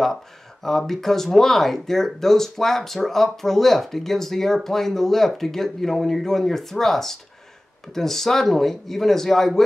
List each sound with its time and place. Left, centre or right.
0.0 s speech: centre